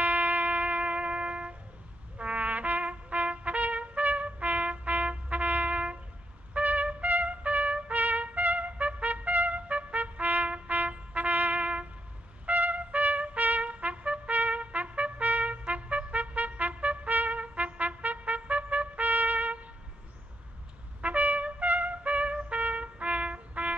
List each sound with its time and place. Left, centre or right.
0.0 s music: right
2.1 s trumpet: right
21.0 s trumpet: right